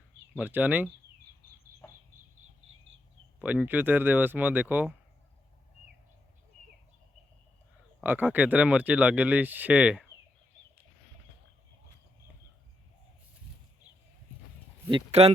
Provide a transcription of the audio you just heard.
મરચાની. 75 દિવસમાં દેખો, આખા ખેતરે મરચી લાગેલી છે. વિક્રાંત.